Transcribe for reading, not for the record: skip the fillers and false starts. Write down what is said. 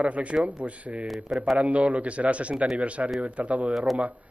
Reflexión, pues preparando lo que será el 60 aniversario del Tratado de Roma.